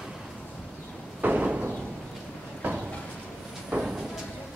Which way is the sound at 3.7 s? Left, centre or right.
Right.